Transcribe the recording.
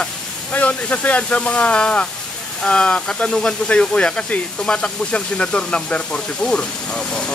Ngayon, isa yan sa mga katanungan ko sa iyo, kuya, kasi tumatakbo siyang senador number 44. Opo.